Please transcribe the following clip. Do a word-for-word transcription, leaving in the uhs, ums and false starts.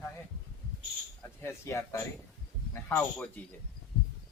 આજ હે શિયાર તારીખ ને હાવ હોજી છે.